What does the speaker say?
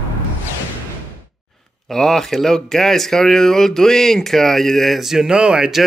Oh, hello guys, how are you all doing? As you know, I just